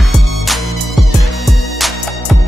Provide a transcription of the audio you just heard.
(no speech)